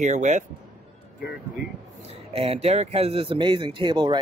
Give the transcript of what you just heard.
Here with Derek Lee. And Derek has this amazing table right